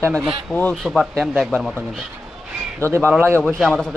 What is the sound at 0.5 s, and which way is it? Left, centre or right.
Speech, centre.